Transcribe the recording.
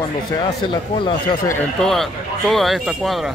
Cuando se hace la cola, se hace en toda esta cuadra.